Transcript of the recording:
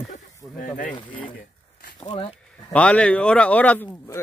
نہیں، نہیں، ٹھیک ہے۔ ہالے اور